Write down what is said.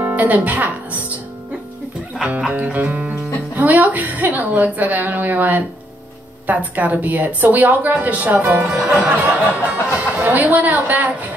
And then passed. And we all kind of looked at him and we went, that's got to be it. So we all grabbed a shovel. And we went out back.